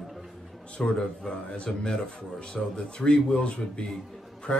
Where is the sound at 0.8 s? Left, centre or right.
Left.